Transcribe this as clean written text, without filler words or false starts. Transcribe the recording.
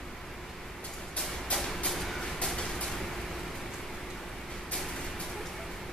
(no speech)